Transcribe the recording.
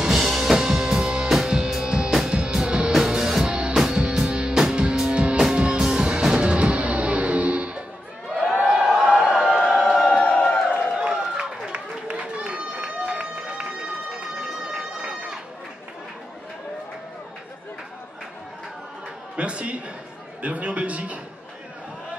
Merci, bienvenue en Belgique.